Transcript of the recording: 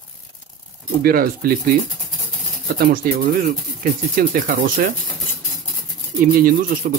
Убираю с плиты, потому что я уже вижу, консистенция хорошая. И мне не нужно, чтобы